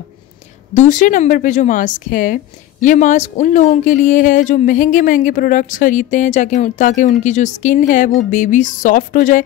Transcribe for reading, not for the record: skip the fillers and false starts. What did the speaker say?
दूसरे नंबर पे जो मास्क है, ये मास्क उन लोगों के लिए है जो महंगे महंगे प्रोडक्ट्स ख़रीदते हैं ताकि उनकी जो स्किन है वो बेबी सॉफ्ट हो जाए।